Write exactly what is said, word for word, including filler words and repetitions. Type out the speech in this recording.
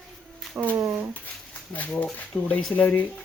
ഓ. അപ്പോൾ ടു ഡേയ്സിലവർ.